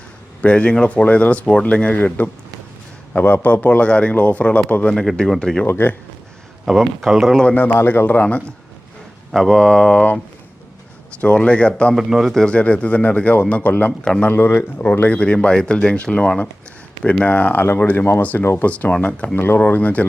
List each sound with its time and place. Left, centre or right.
0.4 s a man's voice: centre
5.6 s speech: left
6.7 s speech: centre
7.5 s a man's voice: left
9.3 s speech: centre
11.2 s a man's voice: centre
11.9 s speech: centre
12.3 s a man's voice: centre
14.0 s speech: centre
14.3 s speech: left
15.0 s speech: centre
17.2 s a man's voice: left